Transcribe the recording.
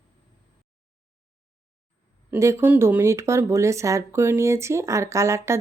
দেখুন 2 মিনিট পর বলে সার্ভ করে নিয়েছি। আর কালারটা